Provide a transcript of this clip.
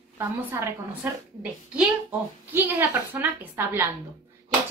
Vamos a reconocer de quién o quién es la persona que está hablando. ¿Ya,